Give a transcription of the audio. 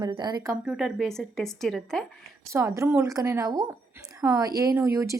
ಇರುತ್ತೆ, ಅಂದರೆ computer based test ಇರುತ್ತೆ. ಸೊ ಅದ್ರ ಮೂಲಕನೇ ನಾವು ಏನು UG.